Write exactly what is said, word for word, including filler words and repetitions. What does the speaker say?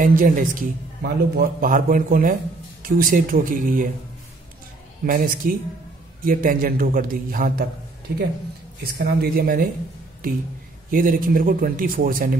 Tangent है इसकी, मान लो बाहर पॉइंट कौन है, क्यू से ड्रॉ की गई है, मैंने इसकी ये टेंजेंट ड्रॉ कर दी यहाँ तक, ठीक है। इसका नाम दे दिया मैंने टी। ये दे रखी मेरे को twenty four centimetre.